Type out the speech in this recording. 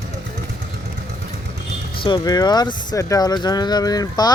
So viewers, এটা হলো Zainul Abedin park.